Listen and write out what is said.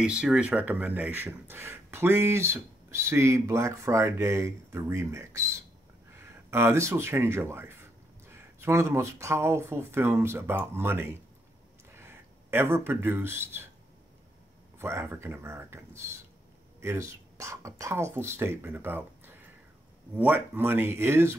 Serious recommendation. Please see Black Friday, the Remix. This will change your life. It's one of the most powerful films about money ever produced for African Americans. It is a powerful statement about what money is,